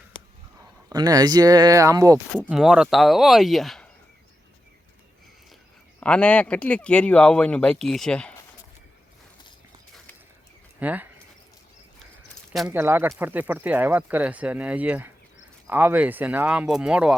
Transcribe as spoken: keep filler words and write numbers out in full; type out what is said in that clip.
અને હજી આંબો મોરત આવે ઓ અહીંયા. આને કેટલી કેરીઓ આવવાની બાકી છે હે? કેમ કે લાગત ફરતી ફરતી આવ્યા જ કરે છે અને હજી આવે છે ને આ આંબો મોડો.